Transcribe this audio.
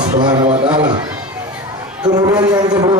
Subhanahu wa Ta'ala. Kemudian yang kedua,